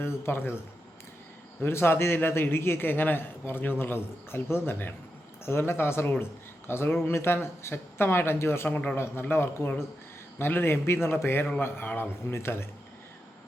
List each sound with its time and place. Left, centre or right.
0.0 s speech: left
1.6 s a man's voice: left
8.7 s speech: centre
9.0 s a man's voice: left